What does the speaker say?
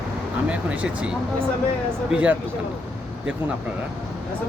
আমি এখন এসেছি পিজার দোকানে। দেখুন আপনারা।